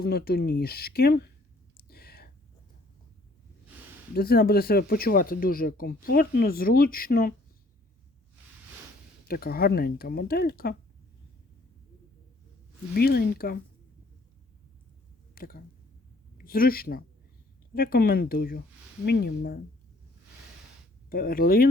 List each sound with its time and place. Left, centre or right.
0.0 s speech: left
1.9 s a sound: left
4.1 s speech: left
9.2 s speech: left
12.9 s speech: left
15.4 s speech: left
21.1 s speech: left